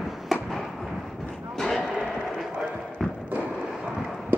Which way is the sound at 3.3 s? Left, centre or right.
Right.